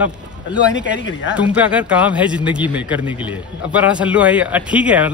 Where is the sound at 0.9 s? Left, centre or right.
Left.